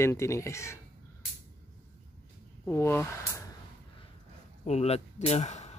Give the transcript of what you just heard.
Ini guys. Wah, ulatnya.